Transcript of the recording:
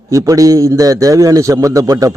இப்படி இந்த தேவயானி சம்பந்தப்பட்ட